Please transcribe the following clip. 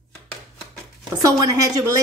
For someone that had your relationship.